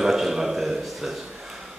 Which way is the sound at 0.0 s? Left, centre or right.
Centre.